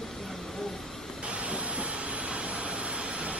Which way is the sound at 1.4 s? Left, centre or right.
Right.